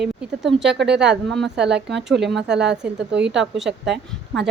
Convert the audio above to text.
इथं तुमच्याकडे राजमा मसाला किंवा छोले मसाला असेल तर तोही टाकू शकताय. माझ्या.